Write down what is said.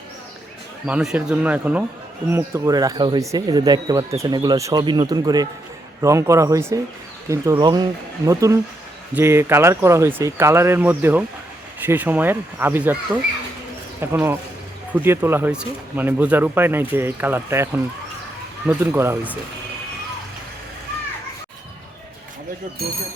মানুষের জন্য এখনও উন্মুক্ত করে রাখা হয়েছে। এই যে দেখতে পাচ্ছেন, এগুলো সবই নতুন করে রং করা হয়েছে, কিন্তু রং নতুন যে কালার করা হয়েছে এই কালারের মধ্যেও সেই সময়ের আভিজাত্য এখনও ফুটিয়ে তোলা হয়েছে। মানে বোঝার উপায় নাই যে এই কালারটা এখন নতুন করা হয়েছে।